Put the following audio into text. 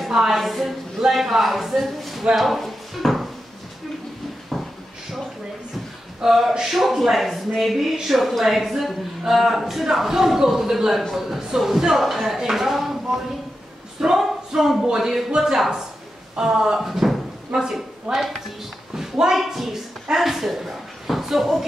Eyes, black eyes. Well, Short legs. Short legs, maybe, short legs. Sit down, don't go to the blackboard. So tell Amy. Strong body. Strong, strong body. What else? Maxim. White teeth. White teeth, etc. So, okay.